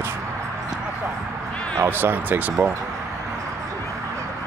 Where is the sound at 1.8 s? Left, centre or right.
Right.